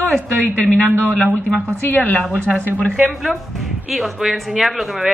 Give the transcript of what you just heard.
Estoy terminando las últimas cosillas, la bolsa de aseo por ejemplo, y os voy a enseñar lo que me voy a